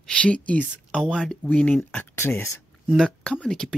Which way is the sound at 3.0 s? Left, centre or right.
Centre.